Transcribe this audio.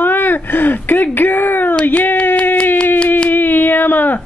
Good girl! Yay, Emma!